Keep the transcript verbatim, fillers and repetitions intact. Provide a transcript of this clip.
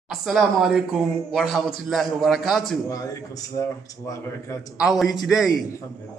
Assalamu alaikum wa rahmatullahi wa barakatuh. Wa alaikum salam wa rahmatullahi wa barakatuh. How are you today? Alhamdulillah.